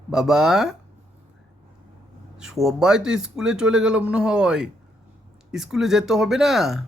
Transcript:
বাবা, সবাই তো স্কুলে চলে গেল মনে হয়, স্কুলে যেতে হবে না?